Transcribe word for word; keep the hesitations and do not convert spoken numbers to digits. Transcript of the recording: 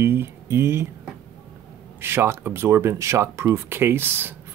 E shock absorbent, shockproof case.